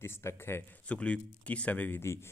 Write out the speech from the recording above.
तक है शुक्ल युग की समय विधि।